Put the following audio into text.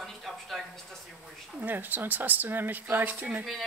Nicht absteigen, bis das hier ruhig ist. Ne, sonst hast du nämlich gleich die.